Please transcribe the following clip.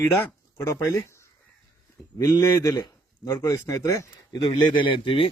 ಗಿಡ ಕೊಡಪ್ಪ ಇಲ್ಲಿ, ವೀಳ್ಯದೆಲೆ ನೋಡ್ಕೊಳ್ಳಿ ಸ್ನೇಹಿತರೆ, ಇದು ವೀಳ್ಯದೆಲೆ ಅಂತೀವಿ.